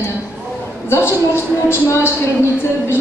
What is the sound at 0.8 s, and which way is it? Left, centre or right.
A woman's voice, left.